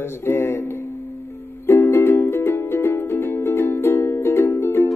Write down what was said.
Dead.